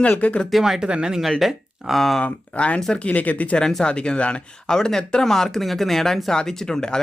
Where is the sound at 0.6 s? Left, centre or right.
Centre.